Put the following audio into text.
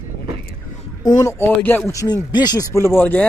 10 oyga 3500 puli borga.